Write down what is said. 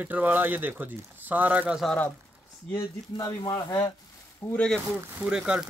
Metre वाला। ये देखो जी सारा का सारा, ये जितना भी माल है पूरे के पूरे कार्टून।